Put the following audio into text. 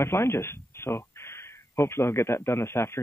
My flanges. So hopefully I'll get that done this afternoon.